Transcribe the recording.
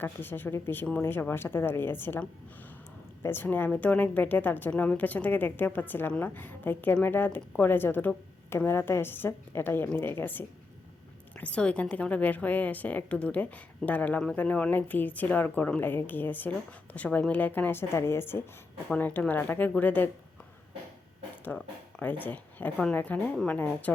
কাকি শাশুড়ি, পিসিমণি সবার সাথে দাঁড়িয়েছিলাম। পেছনে আমি তো অনেক বেটে, তার জন্য আমি পেছন থেকে দেখতেও পাচ্ছিলাম না, তাই ক্যামেরা করে যতটুকু ক্যামেরাতে এসেছে এটাই আমি দেখেছি। সো এখান থেকে আমরা বের হয়ে এসে একটু দূরে দাঁড়ালাম। এখানে অনেক ভিড় ছিল আর গরম লেগে গিয়েছিল, তো সবাই মিলে এখানে এসে দাঁড়িয়েছি। এখন একটা মেলাটাকে ঘুরে দেখ। তো ওই যে এখন এখানে মানে।